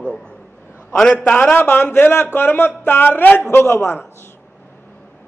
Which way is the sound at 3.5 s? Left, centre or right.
Left.